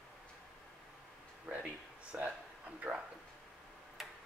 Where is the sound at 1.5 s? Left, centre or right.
Right.